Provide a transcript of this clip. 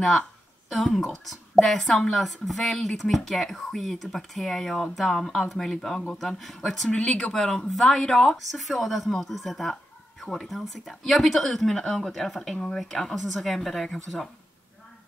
Örngott. Det samlas väldigt mycket skit, bakterier, damm, allt möjligt på örngotten. Och eftersom du ligger på dem varje dag så får du automatiskt detta på ditt ansikte. Jag byter ut mina örngott i alla fall en gång i veckan och sen så renbäddar jag kanske så.